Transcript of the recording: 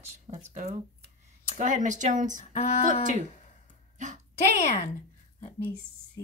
Let's go. Go ahead, Miss Jones. Flip two. Tan. Let me see.